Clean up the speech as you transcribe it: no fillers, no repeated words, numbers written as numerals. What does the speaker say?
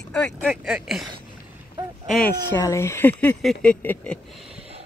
Ay, ay, ay. Échale.